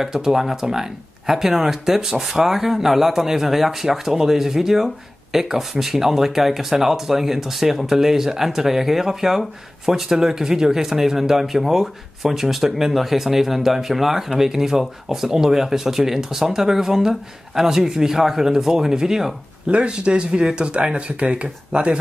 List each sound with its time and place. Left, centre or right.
0.0 s speech: centre
19.7 s speech: right